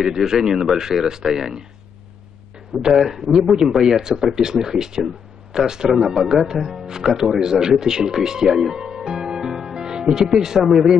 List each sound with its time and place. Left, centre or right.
0.0 s speech: centre
2.8 s speech: centre